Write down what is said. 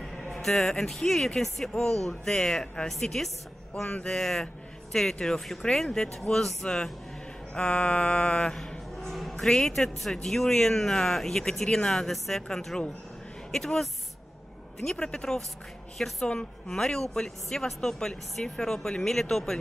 And here you can see all the cities on the territory of Ukraine that was created during Ekaterina II rule. It was Dnipropetrovsk, Kherson, Mariupol, Sevastopol, Simferopol, Melitopol,